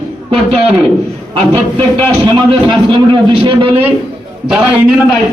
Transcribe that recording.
করতে হবে। আর প্রত্যেকটা সমাজের সার্চ কমিটির উদ্দেশ্যে বলি, যারা ইউনিয়নের দায়িত্ব।